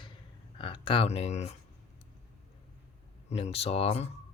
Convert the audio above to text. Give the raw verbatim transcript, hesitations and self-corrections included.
อ่าเก้าหนึ่ง หนึ่งสอง